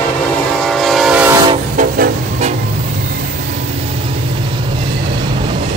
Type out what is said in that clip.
(no speech)